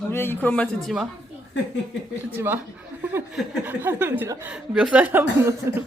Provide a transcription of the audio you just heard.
우리 애기 그런 말 듣지 마. 듣지 마. 할머니랑 멱살 잡은 것으로.